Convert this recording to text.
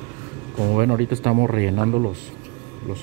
Como ven, ahorita estamos rellenando los